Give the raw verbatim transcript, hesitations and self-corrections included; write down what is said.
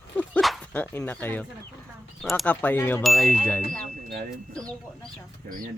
Ina kayo. Makakapahinga ba kayo dyan? Sumuko na siya. Sabi niya,